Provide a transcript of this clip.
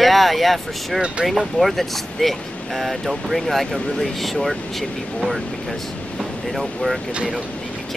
Yeah, for sure. Bring a board that's thick. Don't bring like a really short, chippy board because they don't work and they don't. You